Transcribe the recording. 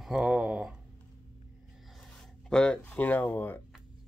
Oh. But you know what?